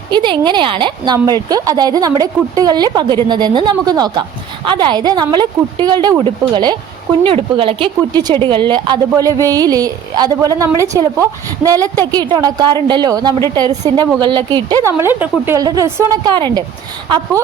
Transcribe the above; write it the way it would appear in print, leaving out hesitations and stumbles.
ഇതെങ്ങനെയാണ് നമ്മൾക്ക്, അതായത് നമ്മുടെ കുട്ടികളിൽ പകരുന്നതെന്ന് നമുക്ക് നോക്കാം. അതായത് നമ്മൾ കുട്ടികളുടെ ഉടുപ്പുകൾ, കുഞ്ഞുടുപ്പുകളൊക്കെ കുറ്റിച്ചെടികളിൽ, അതുപോലെ വെയിൽ, അതുപോലെ നമ്മൾ ചിലപ്പോൾ നിലത്തൊക്കെ ഇട്ട് ഉണക്കാറുണ്ടല്ലോ. നമ്മുടെ ടെറസിന്റെ മുകളിലൊക്കെ ഇട്ട് നമ്മൾ കുട്ടികളുടെ ഡ്രസ്സ് ഉണക്കാറുണ്ട്. അപ്പോൾ